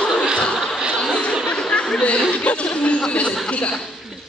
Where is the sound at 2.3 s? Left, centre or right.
Left.